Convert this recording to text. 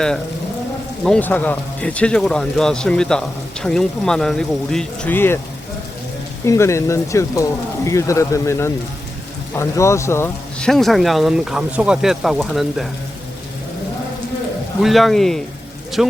농사가 대체적으로 안 좋았습니다. 창녕뿐만 아니고 우리 주위에 인근에 있는 지역도 얘기를 들어보면은 안 좋아서 생산량은 감소가 됐다고 하는데 물량이.